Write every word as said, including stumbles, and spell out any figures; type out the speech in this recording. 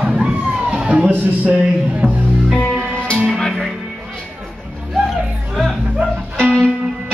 And let's just say.